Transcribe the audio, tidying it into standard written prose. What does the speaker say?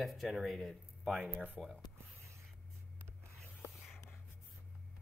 Lift generated by an airfoil.